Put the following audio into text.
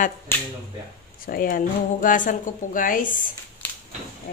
So, ayan. Huhugasan ko po, guys.